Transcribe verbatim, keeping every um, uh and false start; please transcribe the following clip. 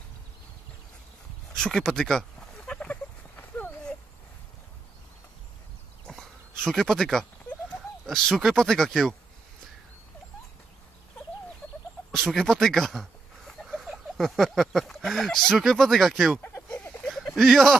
Szukaj patyka. Szukaj patyka. Szukaj patyka, kieł. Szukaj patyka. Szukaj patyka, kieł. Ja!